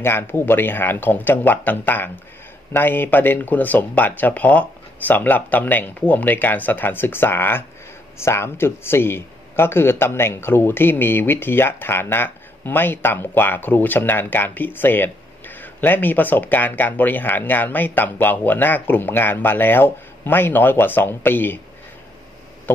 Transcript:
งานผู้บริหารของจังหวัดต่างๆ ในประเด็นคุณสมบัติเฉพาะสำหรับตำแหน่งผู้อำนวยการสถานศึกษา 3.4 ก็คือตำแหน่งครูที่มีวิทยาฐานะไม่ต่ำกว่าครูชำนาญการพิเศษ และมีประสบการณ์การบริหารงานไม่ต่ำกว่าหัวหน้ากลุ่มงานมาแล้วไม่น้อยกว่า 2 ปี